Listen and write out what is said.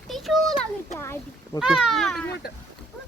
Okay. ഇങ്ങോട്ട്.